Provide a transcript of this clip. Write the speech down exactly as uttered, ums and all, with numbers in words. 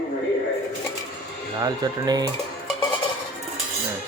લાલ ચટણી.